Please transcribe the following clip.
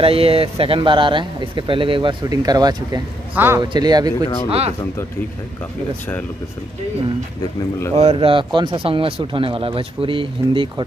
ये सेकंड बार आ रहे हैं, इसके पहले भी एक बार शूटिंग करवा चुके हैं। हाँ। तो चलिए अभी कुछ लोकेशन तो ठीक है, काफ़ी अच्छा है लोकेशन देखने में लग। और कौन सा सॉन्ग में शूट होने वाला है? भोजपुरी, हिंदी, खोटा?